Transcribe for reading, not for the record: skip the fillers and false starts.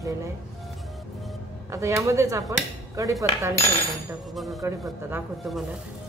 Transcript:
आहे. आता यामध्येच आपण कढीपत्ता आणि शेंगदाणे टाकू. बघा, कढीपत्ता दाखवतो तुम्हाला.